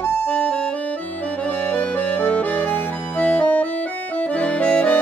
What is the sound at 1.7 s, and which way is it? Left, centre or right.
Music, left.